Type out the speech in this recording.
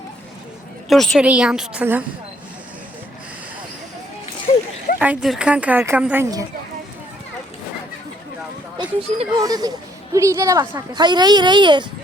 Dur şöyle yan tutalım. Ay dur kanka, arkamdan gel. Şimdi bu oradaki grilere basmak. Hayır hayır hayır.